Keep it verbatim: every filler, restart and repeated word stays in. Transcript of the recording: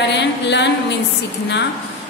N learn means सीखना।